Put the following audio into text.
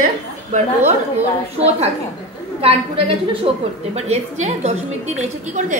এবার ওর শো থাকে, কানপুরে গেছিলো শো করতে, এবার এসছে দশমীর দিন, এসে কি করেছে?